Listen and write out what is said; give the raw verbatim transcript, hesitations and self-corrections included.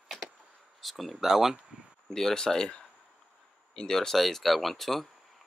Let's connect that one. The other side, in the other side, it's got one too.